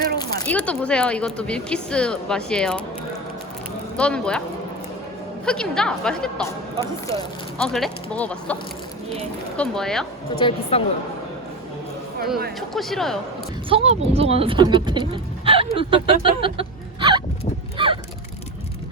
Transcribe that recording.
이것도 보세요. 이것도 밀키스 맛이에요. 너는 뭐야? 흑임자? 맛있겠다. 맛있어요. 아, 그래? 먹어봤어? 예. 그건 뭐예요? 저 제일 비싼 거요. 초코 싫어요. 성화 봉송하는 사람 같아.